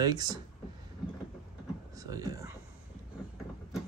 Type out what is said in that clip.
Legs. So yeah.